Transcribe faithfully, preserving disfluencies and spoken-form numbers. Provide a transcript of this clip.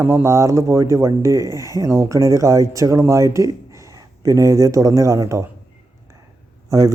നമ്മൾ മാറിൽ പോയിട്ട് വണ്ടി നോക്കണ കാഴ്ചകളുമായിട്ട് പിന്നെ ഇത് തുടർന്ന് കാണാം കേട്ടോ.